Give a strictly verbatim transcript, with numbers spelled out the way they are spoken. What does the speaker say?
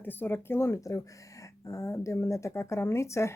сорок кілометрів, е, де в мене така крамниця.